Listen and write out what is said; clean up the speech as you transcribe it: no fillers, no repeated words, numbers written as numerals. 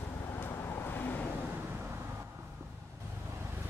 (no speech)